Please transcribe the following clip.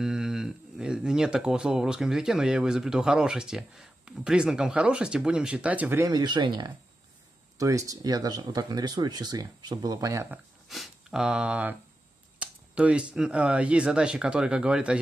Нет такого слова в русском языке, но я его изобрету, хорошести. Признаком хорошести будем считать время решения. То есть, я даже вот так нарисую часы, чтобы было понятно. То есть, есть задачи, которые, как говорит